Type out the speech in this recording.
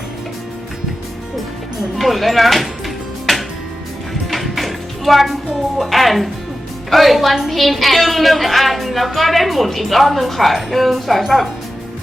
หมุนเลยนะ One pull and เอ้ย One pin and ดึงหนึ่งอันแล้วก็ได้หมุนอีกรอบหนึ่งค่ะหนึ่งสองสาม